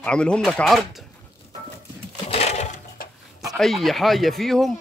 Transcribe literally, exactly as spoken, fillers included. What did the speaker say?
عاملهم لك عرض، اي حاجة فيهم.